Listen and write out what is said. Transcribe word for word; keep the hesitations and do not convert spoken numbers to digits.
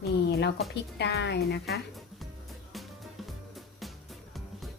นี่เราก็พลิกได้นะคะ